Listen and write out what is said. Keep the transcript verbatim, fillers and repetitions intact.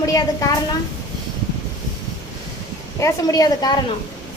முடியாத காரணம், பேச முடியாத காரணம்.